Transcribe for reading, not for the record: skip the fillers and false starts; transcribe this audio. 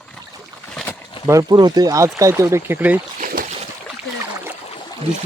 भरपूर होते. आज काय तेवढे खेकडे दिसले.